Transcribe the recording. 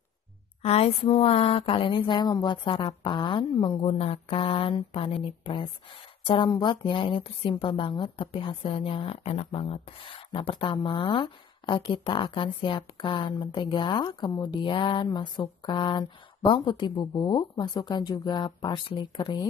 Hai semua, kali ini saya membuat sarapan menggunakan panini press. Cara membuatnya ini tuh simple banget tapi hasilnya enak banget. Nah, pertama kita akan siapkan mentega, kemudian masukkan bawang putih bubuk, masukkan juga parsley kering.